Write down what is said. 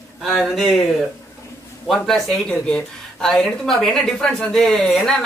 இது வந்து OnePlus 8 இருக்குது. ரெண்டுத்துக்குமே அப்படி என்ன டிஃப்ரென்ஸ் வந்து என்ன?